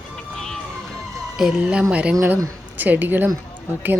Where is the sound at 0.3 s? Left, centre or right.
Centre.